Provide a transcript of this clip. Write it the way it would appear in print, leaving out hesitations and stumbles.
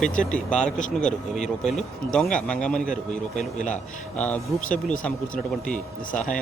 పెచ్చెట్టి బాలకృష్ణ గారు 1000 రూపాయలు, దొంగ మంగమణి గారు 1000 రూపాయలు. ఇలా గ్రూప్ సభ్యులు సమకూర్చినటువంటి సహాయం.